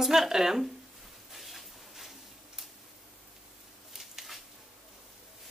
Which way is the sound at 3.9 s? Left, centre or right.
Centre.